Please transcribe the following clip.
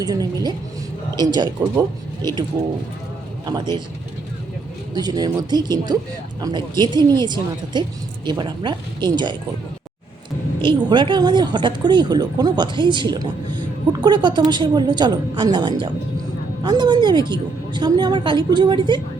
দুজনে মিলে এনজয় করব। এটুকু আমাদের দুজনের মধ্যেই কিন্তু আমরা গেঁথে নিয়েছি মাথাতে, এবার আমরা এনজয় করব। এই ঘোরাটা আমাদের হঠাৎ করেই হলো, কোনো কথাই ছিল না। হুট করে কর্তামশাই বললো, চলো আন্দামান যাব। আন্দামান যাবে কি গো, সামনে আমার কালী পুজো বাড়িতে।